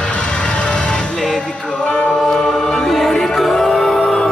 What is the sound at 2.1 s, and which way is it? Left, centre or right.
Music, centre.